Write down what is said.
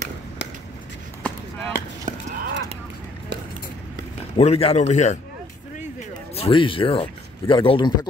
What do we got over here? 3-0. 3-0. We got a golden pickle.